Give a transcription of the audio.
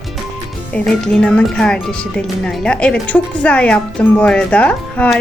Evet, Lina'nın kardeşi de Lina'yla. Evet, çok güzel yaptım bu arada. Harika.